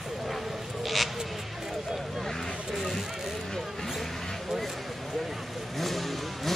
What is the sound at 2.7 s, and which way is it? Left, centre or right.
Speech, centre.